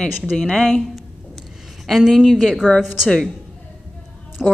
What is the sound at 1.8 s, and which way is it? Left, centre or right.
Speech, centre.